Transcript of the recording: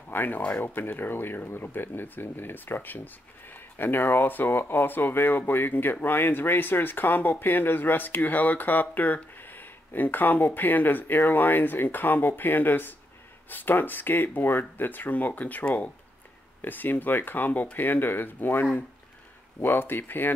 I know, I opened it earlier a little bit and it's in the instructions. And they're also available. You can get Ryan's Racers, Combo Panda's Rescue Helicopter, and Combo Panda's Airlines, and Combo Panda's Stunt Skateboard that's remote controlled. It seems like Combo Panda is one wealthy panda.